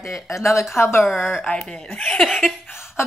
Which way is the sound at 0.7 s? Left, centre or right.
Left.